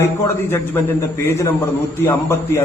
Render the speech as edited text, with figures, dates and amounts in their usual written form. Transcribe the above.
ഹൈക്കോടതി ജഡ്ജ്മെന്റിന്റെ page number 155.